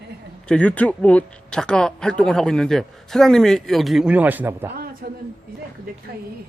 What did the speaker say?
저 유튜브 작가 활동을 하고 있는데요. 사장님이 여기 운영하시나 보다. 아, 저는 이제 그 넥타이.